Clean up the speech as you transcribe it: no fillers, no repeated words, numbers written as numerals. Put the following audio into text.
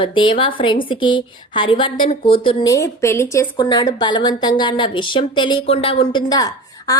దేవా ఫ్రెండ్స్కి హరివర్ధన్ కూతుర్నే పెళ్లి చేసుకున్నాడు బలవంతంగా అన్న విషయం తెలియకుండా ఉంటుందా? ఆ